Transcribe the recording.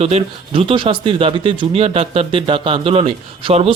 দ্রুত শাস্তির দাবিতে জুনিয়র ডাক্তারদের ডাকা আন্দোলনে সর্ব।